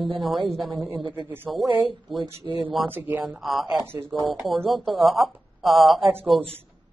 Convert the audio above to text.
then arrange them in the traditional way, which is once again, x's go horizontal up, x goes